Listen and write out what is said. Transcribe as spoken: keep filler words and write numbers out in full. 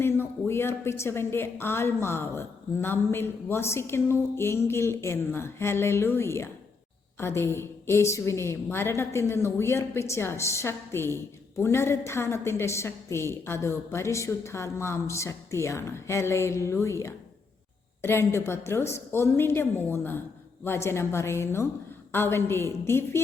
നിന്ന് ഉയർപ്പിച്ചവന്റെ ആത്മാവ് നമ്മിൽ വസിക്കുന്നു എങ്കിൽ എന്ന്. ഹല്ലേലൂയ. അതെ, യേശുവിനെ മരണത്തിൽ നിന്ന് ഉയർപ്പിച്ച ശക്തി, പുനരുത്ഥാനത്തിന്റെ ശക്തി, അത് പരിശുദ്ധാത്മാം ശക്തിയാണ്. ഹല്ലേലൂയ. രണ്ട് പത്രോസ് ഒന്നിന്റെ മൂന്ന് വചനം പറയുന്നു, അവന്റെ ദിവ്യ.